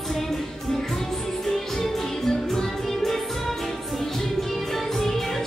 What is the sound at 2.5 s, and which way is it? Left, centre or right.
Music, centre.